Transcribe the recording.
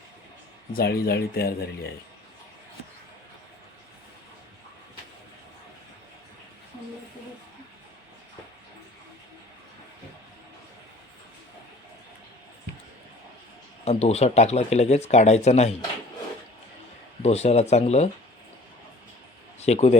जाळी जाळी तयार झालेली आहे. आणि डोसा टाकला की लगेच काढायचा नाही, डोस्याला चांगलं शेकू द्यायचं.